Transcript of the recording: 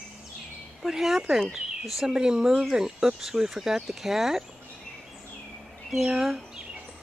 What happened? Did somebody move and oops, we forgot the cat? Yeah.